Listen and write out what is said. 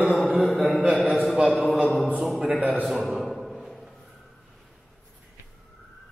നമുക്ക് രണ്ട് അറ്റാച്ച്ഡ് ബാത്റൂമുള്ള റൂംസും പിന്നെ ടെറസും ഉണ്ട്.